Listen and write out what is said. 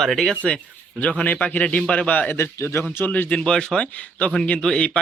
পারে, ঠিক আছে? যখন এই পাখিরা ডিম পারে বা এদের যখন 40 দিন বয়স হয় তখন কিন্তু এই।